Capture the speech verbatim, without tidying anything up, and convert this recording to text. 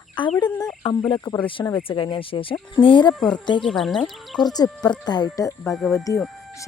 അവിടുന്ന് അമ്പലമൊക്കെ പ്രദക്ഷിണം വെച്ച് കഴിഞ്ഞതിന് ശേഷം നേരെ പുറത്തേക്ക് വന്ന് കുറച്ച് ഇപ്പുറത്തായിട്ട് ഭഗവതിയും.